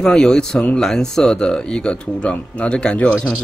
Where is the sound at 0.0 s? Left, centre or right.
Centre.